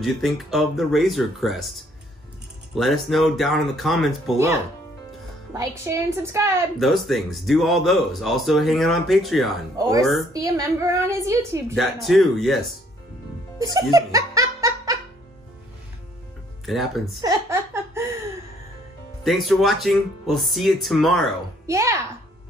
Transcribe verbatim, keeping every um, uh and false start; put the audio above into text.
What do you think of the Razor Crest? Let us know down in the comments below. Yeah. Like, share, and subscribe. Those things. Do all those. Also, hang out on Patreon. Or, or be a member on his YouTube channel. That too, yes. Excuse me. It happens. Thanks for watching. We'll see you tomorrow. Yeah.